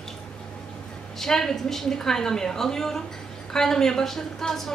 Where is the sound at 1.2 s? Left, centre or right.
Centre.